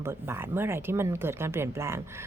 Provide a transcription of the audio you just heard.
บทบาท เมื่อไหร่ที่มันเกิดการเปลี่ยนแปลง